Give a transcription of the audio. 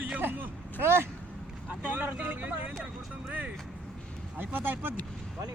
అయిపోద్ది అయిపోద్ది.